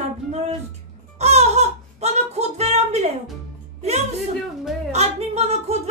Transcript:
Bunlar Özgü. Aha, bana kod veren bile yok. Biliyor musun? Ne diyorum ben ya? Admin bana kod